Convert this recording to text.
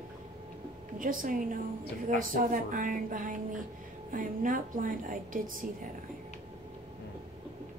And just so you know, if you guys saw that iron behind me, I am not blind. I did see that iron.